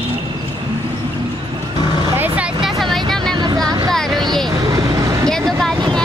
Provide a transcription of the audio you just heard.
सच ना समझना मैं मजाक कर रहा हूँ। ये तो काली।